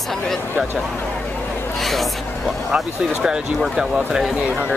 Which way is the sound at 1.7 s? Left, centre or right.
Centre.